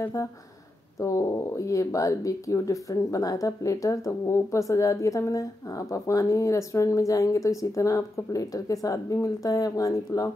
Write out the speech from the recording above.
था। तो ये बारबेक्यू डिफरेंट बनाया था प्लेटर, तो वो ऊपर सजा दिया था मैंने। आप अफ़गानी रेस्टोरेंट में जाएंगे तो इसी तरह आपको प्लेटर के साथ भी मिलता है अफ़गानी पुलाव।